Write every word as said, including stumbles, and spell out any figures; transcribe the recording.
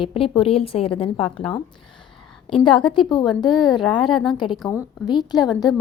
எப்படி பொரியல் செய்கிறதுன்னு பார்க்கலாம். இந்த அகத்திப்பூ வந்து ரேராக தான் கிடைக்கும். வீட்டில் வந்து.